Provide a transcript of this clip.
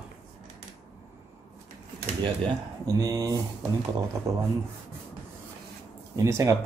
Kita lihat ya, ini paling kotak-kotak doang. Ini saya nggak.